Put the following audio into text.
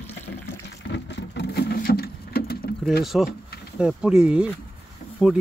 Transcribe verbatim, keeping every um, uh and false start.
그래서 뿌리 뿌리.